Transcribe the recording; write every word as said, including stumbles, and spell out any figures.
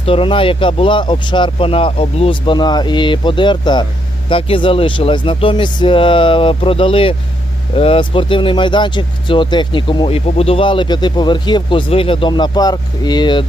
Сторона, яка була обшарпана, облузбана і подерта, так і залишилась. Натомість е, продали е, спортивний майданчик цього технікуму і побудували п'ятиповерхівку з виглядом на парк і.